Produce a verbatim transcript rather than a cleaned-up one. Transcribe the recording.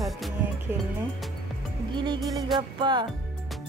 आती हैं खेलने। गीली गीली गप्पा।